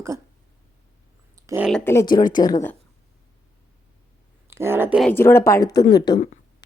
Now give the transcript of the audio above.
കേരളത്തിലെ ഇച്ചിരി കൂടെ ചെറുത്. കേരളത്തിലെ ഇച്ചിരി കൂടെ പഴുത്തും കിട്ടും.